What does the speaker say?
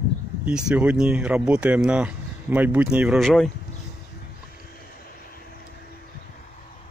І сьогодні працюємо на майбутній врожай.